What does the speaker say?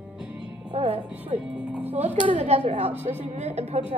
Alright, sweet. So let's go to the desert house. This is approach.